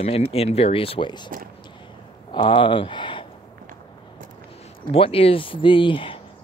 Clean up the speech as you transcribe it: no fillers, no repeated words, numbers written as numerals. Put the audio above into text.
In various ways. What is the